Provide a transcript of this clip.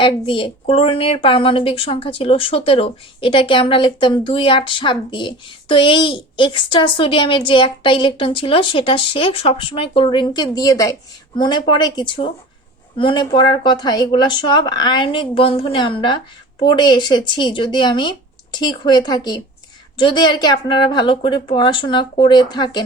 1 দিয়ে। ক্লোরিনের পারমাণবিক সংখ্যা ছিল 17, এটাকে আমরা লিখতাম 2 8 7 দিয়ে। তো এই এক্সট্রা সোডিয়ামের যে একটা ইলেকট্রন ছিল সেটা সে সবসময় ক্লোরিনকে দিয়ে দেয়। মনে পড়ে কিছু? মনে পড়ার কথা, এগুলা সব আয়নিক বন্ধনে আমরা পড়ে এসেছি, যদি আমি ঠিক হয়ে থাকি, যদি আর কি আপনারা ভালো করে পড়াশোনা করে থাকেন।